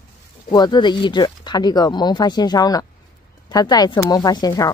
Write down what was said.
果子的抑制，它这个萌发新梢呢，它再次萌发新梢。